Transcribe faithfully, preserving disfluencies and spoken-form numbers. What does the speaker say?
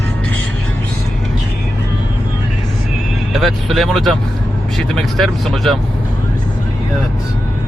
Evet Süleyman hocam, bir şey demek ister misin hocam? Evet.